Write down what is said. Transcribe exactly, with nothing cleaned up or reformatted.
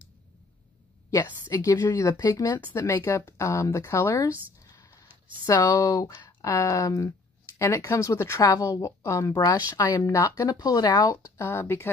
Yes, it gives you the pigments that make up um, the colors. So, um, and it comes with a travel um, brush. I am not gonna pull it out uh, because